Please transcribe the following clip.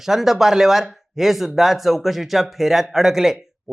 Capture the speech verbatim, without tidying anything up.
प्रशांत पार्लेवार हे सुद्धा चौकशीच्या फेऱ्यात अडकले.